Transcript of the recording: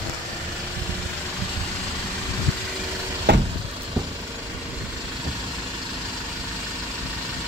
(no speech)